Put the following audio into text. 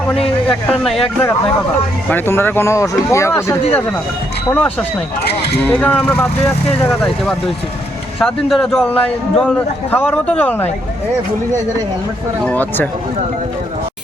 মানে একটা নাই, এক জায়গাত নাই কথা। মানে তোমরা কোনো কোনো আশ্বাস দিতেছে না, কোনো আশ্বাস নাই। এই কারণে আমরা বাধ্য হয়ে আজকে এই জায়গাতে আইতে বাধ্য হয়েছি। 7 দিন ধরে জল নাই, জল খাওয়ার মতো জল নাই। ও আচ্ছা।